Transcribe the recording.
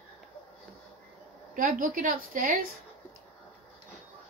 Do I book it upstairs?